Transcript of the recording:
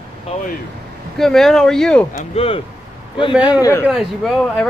How are you? Good, man. How are you? I'm good. Good, man. I recognize you, bro. I